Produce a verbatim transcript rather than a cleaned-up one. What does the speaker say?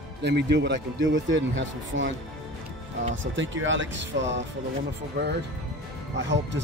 Let me do what I can do with it and have some fun. Uh, so thank you, Alex, for, for the wonderful bird. I hope this